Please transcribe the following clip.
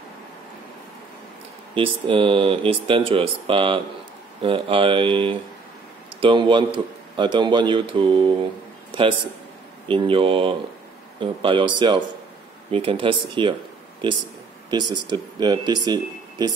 It's dangerous, but I don't want you to test in your by yourself. We can test here. This